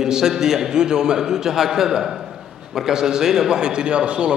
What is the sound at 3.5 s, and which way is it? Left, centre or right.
Speech, right.